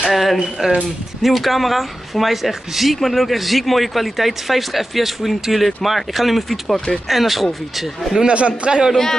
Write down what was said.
En nieuwe camera. Voor mij is het echt ziek, maar dan ook echt ziek mooie kwaliteit. 50 fps voor jullie natuurlijk. Maar ik ga nu mijn fiets pakken en naar school fietsen. Luna is aan het tryharden om te